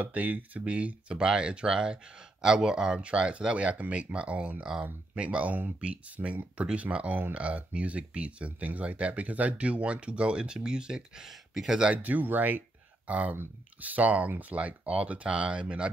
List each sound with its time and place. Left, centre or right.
0.0 s speech: right; by 11.8 s centre
11.9 s speech: right